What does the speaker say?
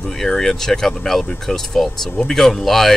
Area and check out the Malibu Coast Fault. So we'll be going live.